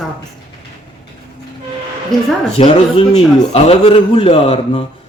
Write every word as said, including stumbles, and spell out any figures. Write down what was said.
Захист. Він зараз Я тільки розпочався. розумію, Але ви регулярно.